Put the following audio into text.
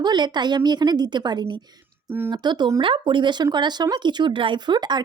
বলে তাই আমি এখানে দিতে পারিনি। তো তোমরা পরিবেশন করার সময় কিছু ড্রাই ফ্রুট আর